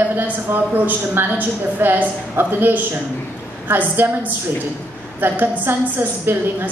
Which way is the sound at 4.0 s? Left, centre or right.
Right.